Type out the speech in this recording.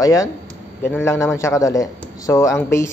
Ayan, ganun lang naman siya kadali. So, ang basic